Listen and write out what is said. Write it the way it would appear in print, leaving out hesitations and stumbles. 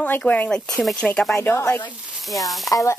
Like wearing like too much makeup. I don't like. Yeah.